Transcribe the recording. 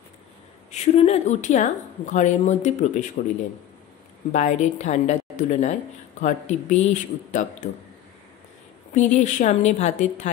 সুরনাথ উঠিয়া ঘরের মধ্যে প্রবেশ করিলেন। বাইরের ঠান্ডার তুলনায় ঘরটি বেশ উত্তপ্ত। পিঁড়ের সামনে ভাতের থালি।